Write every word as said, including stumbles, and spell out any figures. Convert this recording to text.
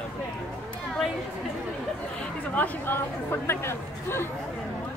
He's washing off.